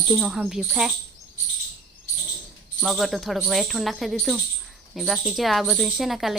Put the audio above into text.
હું હંભ્યું ખાય. મગટું થોડુંક હેઠું નાખી દીધું ને બાકી જો આ બધું છે ને કાલે.